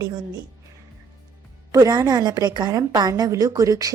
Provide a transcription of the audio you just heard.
ఉంది. పురాణాల ప్రకారం పాండవులు.